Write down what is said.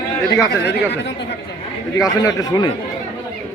এদিকে আসেন, এদিকে আসেন, এদিকে আসেন, একটু শুনি।